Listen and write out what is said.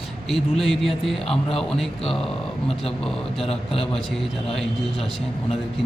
এই রুরাল এরিয়াতে আমরা অনেক মতলব যারা ক্লাব আছে, যারা এনজিওস আছেন, ওনাদেরকে।